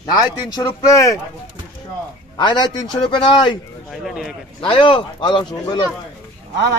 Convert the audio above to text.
নাই 300 রুপে। আয় নাই 300 রুপে নাই। নাই ও আলাম শুনবেল।